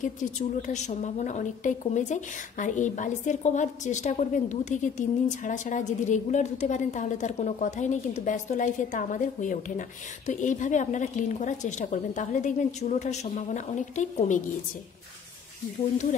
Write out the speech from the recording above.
ক্ষেত্রে চুল ওঠার সম্ভাবনা অনেকটাই কমে যায়। আর এই বালিশের কভার চেষ্টা করবেন 2 থেকে 3 দিন ছাড়া ছাড়া, যদি রেগুলার ধুতে পারেন তাহলে তার কোনো কথাই নেই, কিন্তু ব্যস্ত লাইফে তা আমাদের হয়ে ওঠে না। তো এইভাবে আপনারা ক্লিন করার চেষ্টা করবেন, তাহলে দেখবেন চুল ওঠার সম্ভাবনা অনেকটাই কমে গিয়েছে। বন্ধুরা।